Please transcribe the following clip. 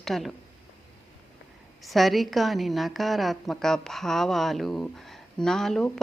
సరికాని నకారాత్మక భావాలు నా లోపల.